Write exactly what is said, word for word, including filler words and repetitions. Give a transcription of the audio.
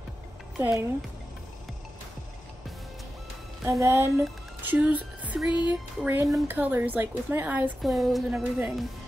thing. And then choose three random colors, like with my eyes closed and everything.